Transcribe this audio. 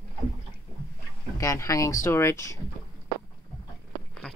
Again, hanging storage.